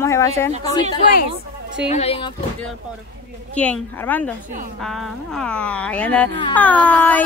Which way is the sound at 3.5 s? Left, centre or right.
Centre.